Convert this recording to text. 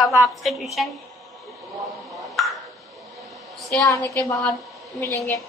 अब आपसे ट्यूशन से आने के बाद मिलेंगे।